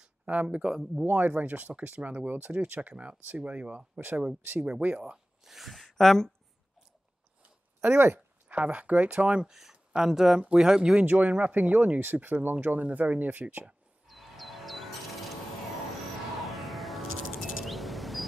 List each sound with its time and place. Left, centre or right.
0.0 s a sound: right
0.7 s speech: centre
1.0 s speech: right
5.1 s a sound: centre
7.8 s speech: right
8.5 s speech: right
9.5 s speech: centre
11.1 s speech: right
14.0 s music: centre
16.5 s music: centre